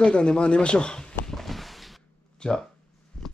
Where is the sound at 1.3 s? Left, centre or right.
Centre.